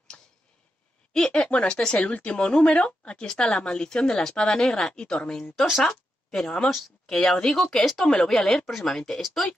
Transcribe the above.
Y bueno, este es el último número. Aquí está La maldición de la espada negra y tormentosa. Pero vamos, que ya os digo que esto me lo voy a leer próximamente. Estoy